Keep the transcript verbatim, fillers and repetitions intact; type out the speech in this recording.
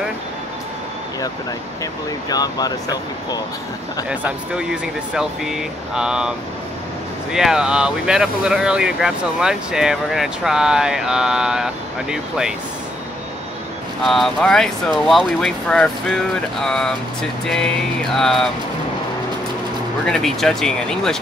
Yep, and I can't believe John bought a selfie pole. Yes, I'm still using the selfie. Um, so yeah, uh, we met up a little early to grab some lunch, and we're gonna try uh, a new place. Um, all right, so while we wait for our food, um, today um, we're gonna be judging an English